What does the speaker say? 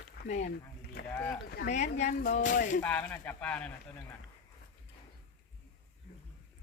แมน นั่งดีๆนะ แมนยันบอย ปลามันน่ะจับปลานั่นน่ะตัวหนึ่งน่ะ